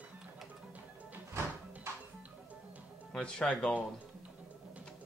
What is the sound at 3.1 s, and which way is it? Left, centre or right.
Speech, centre.